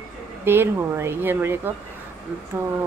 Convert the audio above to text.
देर हो रही है मेरे को। तो।